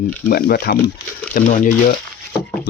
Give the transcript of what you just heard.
เหมือนว่าทำจำนวนเยอะๆ